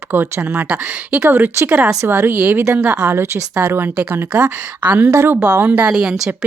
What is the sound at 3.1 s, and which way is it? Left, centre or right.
Speech, right.